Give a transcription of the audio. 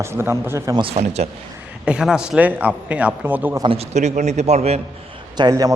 আসলে ডান পাশে famous furniture. এখানে আসলে আপনি আপনার মতো করে ফার্নিচার তৈরি করে নিতে পারবেন। চাইলে।